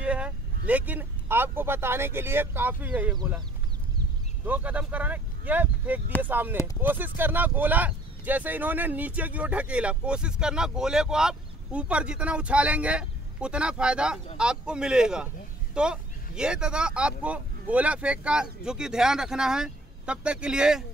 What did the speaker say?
है, लेकिन आपको बताने के लिए काफी है ये गोला। दो कदम कराने, ये फेंक दिए सामने। कोशिश करना गोला जैसे इन्होंने नीचे की ओर ढकेला, कोशिश करना गोले को आप ऊपर जितना उछालेंगे उतना फायदा आपको मिलेगा। तो ये तथा आपको गोला फेंक का जो कि ध्यान रखना है। तब तक के लिए।